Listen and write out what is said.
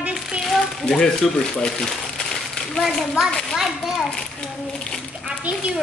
This too? This is super spicy. But right there. I think you.